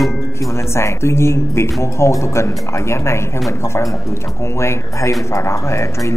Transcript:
khi mà lên sàn. Tuy nhiên, việc mua hold token ở giá này theo mình không phải là một lựa chọn khôn ngoan, thay vào đó có thể trade.